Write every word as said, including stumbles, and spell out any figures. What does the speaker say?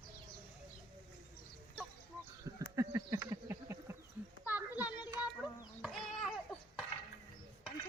పంతులు అన్నాడుగా అప్పుడు.